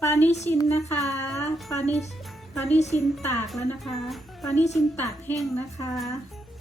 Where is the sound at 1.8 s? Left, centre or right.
Left.